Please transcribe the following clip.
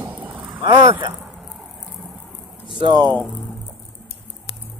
America. So,